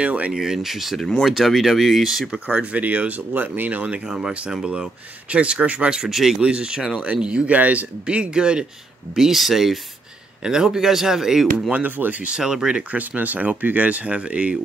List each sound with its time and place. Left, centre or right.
0.0 s speech: right
0.3 s speech: centre
2.4 s speech: right
4.1 s speech: centre
5.9 s speech: centre
6.4 s speech: centre
7.5 s speech: right; by 11.7 s centre
11.7 s speech: right
12.4 s speech: centre
12.9 s speech: right